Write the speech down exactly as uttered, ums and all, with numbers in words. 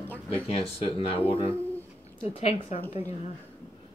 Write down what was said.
They can't sit in that water. The tanks aren't big enough.